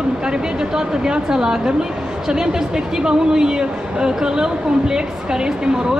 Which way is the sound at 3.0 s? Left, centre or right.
Centre.